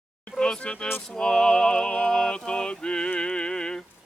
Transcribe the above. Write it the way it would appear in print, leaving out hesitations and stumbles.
Просвітив, слава Тобі.